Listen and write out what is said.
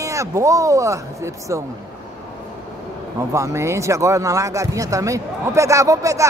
Boa recepção. Novamente, agora na largadinha também. Vamos pegar, vamos pegar.